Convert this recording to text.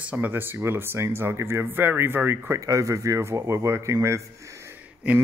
Some of this you will have seen, so I'll give you a very, very quick overview of what we're working with. In